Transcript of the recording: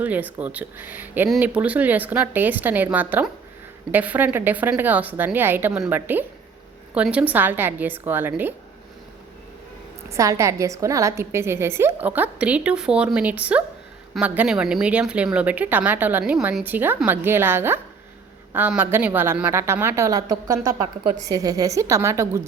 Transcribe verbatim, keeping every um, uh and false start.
చేసుకోవచ్చు. ఎన్ని పులుసులు చేసుకున్నా టేస్ట్ అనేది మాత్రం డిఫరెంట్ డిఫరెంట్గా వస్తుందండి ఐటమ్ని బట్టి. కొంచెం సాల్ట్ యాడ్ చేసుకోవాలండి. సాల్ట్ యాడ్ చేసుకొని అలా తిప్పేసేసేసి ఒక three to four minutes మగ్గనివ్వండి. Medium ఫ్లేమ్లో పెట్టి టమాటోలన్నీ మంచిగా మగ్గేలాగా మగ్గనివ్వాలన్నమాట. ఆ టమాటోల తొక్కంతా పక్కకు వచ్చేసేసేసి టమాటో గుజ్జు.